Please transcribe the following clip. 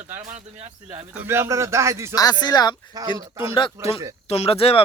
তার মানে তুমি আসছিলে, আমি তুমি আমরা দেখাই দিছো। আসিলাম, কিন্তু তোমরা যে।